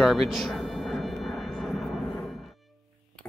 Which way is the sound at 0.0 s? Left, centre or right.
Centre.